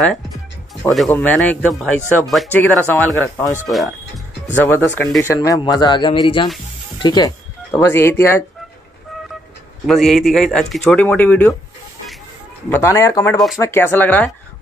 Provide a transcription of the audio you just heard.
है। और देखो मैंने एकदम भाई साहब बच्चे की तरह संभाल के रखता हूँ इसको यार, ज़बरदस्त कंडीशन में, मज़ा आ गया मेरी जान। ठीक है, तो बस यही थी आज, बस यही थी गाइस आज की छोटी मोटी वीडियो। बताना यार कमेंट बॉक्स में कैसा लग रहा है।